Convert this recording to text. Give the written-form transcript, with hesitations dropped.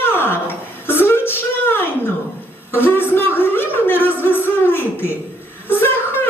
Так, звичайно. Ви змогли мене розвеселити. Заходьте.